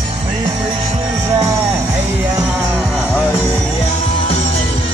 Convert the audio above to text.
Ми прийшли вже, гей-я, ой-я.